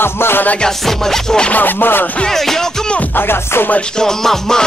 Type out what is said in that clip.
Mind. I got so much on my mind. Yeah, yo, come on. I got so much on my mind.